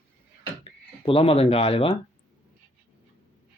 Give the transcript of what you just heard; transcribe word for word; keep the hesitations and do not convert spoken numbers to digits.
Bulamadın galiba.